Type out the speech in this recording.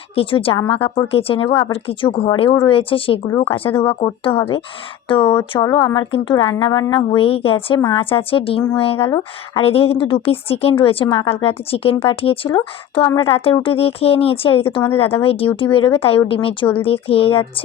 কিছু জামা কাপড় কেচে নেবো, আবার কিছু ঘরেও রয়েছে সেগুলোও কাচা ধোয়া করতে হবে। তো চলো, আমার কিন্তু রান্না বান্না হয়েই গেছে, মাছ আছে, ডিম হয়ে গেল, আর এদিকে কিন্তু 2 পিস চিকেন রয়েছে। মা কালকে রাতে চিকেন পাঠিয়েছিল, তো আমরা রাতে রুটি দিয়ে খেয়ে নিয়েছি। আর এদিকে তোমাদের দাদাভাই ডিউটি বেরোবে, তাই ও ডিমের ঝোল দিয়ে খেয়ে যাচ্ছে।